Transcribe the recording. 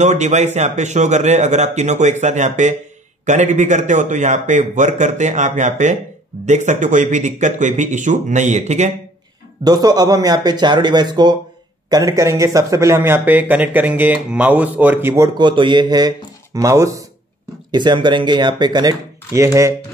Device यहाँ पे show कर रहे हैं। अगर आप तीनों को एक साथ यहाँ पे कनेक्ट भी करते हो तो यहाँ पे वर्क करते हैं, आप यहाँ पे देख सकते हो, कोई भी दिक्कत कोई भी इशू नहीं है। ठीक है दोस्तों, अब हम यहाँ पे चारों डिवाइस को कनेक्ट करेंगे। सबसे पहले हम यहाँ पे कनेक्ट करेंगे माउस और कीबोर्ड को। तो ये है माउस, इसे हम करेंगे यहाँ पे कनेक्ट। ये है